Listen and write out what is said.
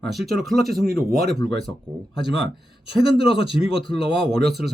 실제로 클러치 승률이 5할에 불과했었고, 하지만 최근 들어서 지미 버틀러와 워리어스를